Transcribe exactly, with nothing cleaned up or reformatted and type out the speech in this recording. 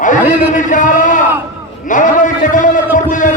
ఐదు నిమిషాల నలభై సెకండ్ల పూర్తి.